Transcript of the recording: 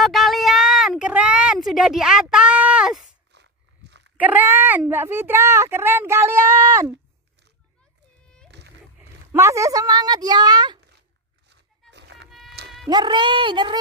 Kalian keren, sudah di atas. Keren, Mbak Fitra, keren kalian. Masih semangat ya. Ngeri, ngeri.